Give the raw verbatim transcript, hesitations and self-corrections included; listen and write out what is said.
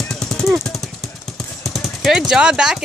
Good job back.